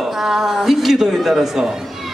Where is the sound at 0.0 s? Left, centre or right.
Centre.